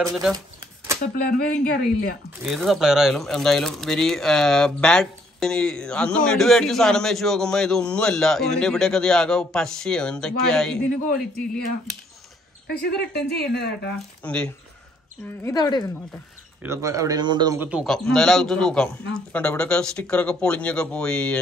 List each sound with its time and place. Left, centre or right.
0.0 s speech: centre
1.1 s speech: left
2.4 s speech: centre
12.6 s speech: left
14.2 s speech: centre
16.6 s speech: centre